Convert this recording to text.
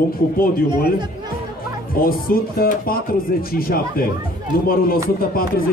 Cu podiumul 147, numărul 147.